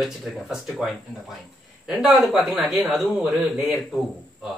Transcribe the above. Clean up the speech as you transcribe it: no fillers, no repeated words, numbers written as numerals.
வச்சுட்டு இருக்கேன். First coin இந்த காயின். ரெண்டாவது பார்த்தீங்கன்னா அகைன் அதுவும் ஒரு லேயர் 2.